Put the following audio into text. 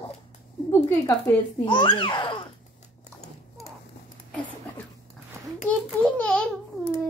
बुग्गे का फेस नहीं नजर। कैसे? दीदी ने।